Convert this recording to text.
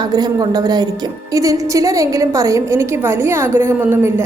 ആഗ്രഹം കൊണ്ടവരായിരിക്കും. ഇതിൽ ചിലരെങ്കിലും പറയും, എനിക്ക് വലിയ ആഗ്രഹമൊന്നുമില്ല,